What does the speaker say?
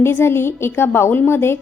झाली. एका बाउलमध्ये.